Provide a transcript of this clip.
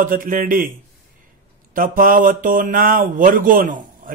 એટલે ડી, તફાવતોના વર્ગોનો.